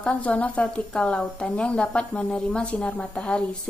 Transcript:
Zona vertikal lautan yang dapat menerima sinar matahari.